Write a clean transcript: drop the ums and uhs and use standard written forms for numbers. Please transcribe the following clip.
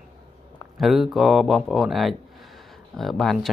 ឬក៏បងប្អូនអាចបាន។